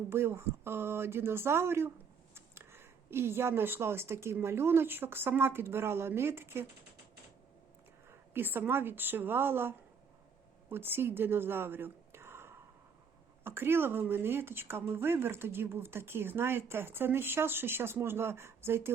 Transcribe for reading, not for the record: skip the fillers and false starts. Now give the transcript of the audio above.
Любив динозаврів. І я знайшла ось такий малюночок, сама підбирала нитки і сама відшивала оцих динозаврів. Акриловими ниточками. Вибір тоді був такий, знаєте, це не щас, що зараз можна зайти.